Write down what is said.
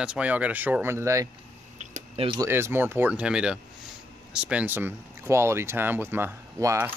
That's why you all got a short one today. It was more important to me to spend some quality time with my wife.